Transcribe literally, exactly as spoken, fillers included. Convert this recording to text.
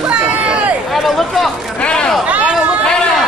Anna, look up. Anna, Anna, look up.